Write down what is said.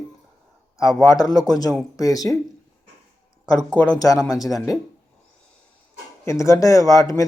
ఆ వాటర్లో కొంచెం ఉప్పు వేసి కడుక్కోవడం చాలా మంచిదండి. ఎందుకంటే వాటి మీద.